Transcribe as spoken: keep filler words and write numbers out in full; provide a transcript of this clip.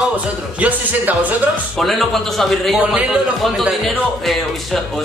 Vosotros. Yo sesenta, vosotros. Ponedlo cuántos habéis reído, cuánto, Ponedlo en los cuánto comentarios. Dinero eh, os, os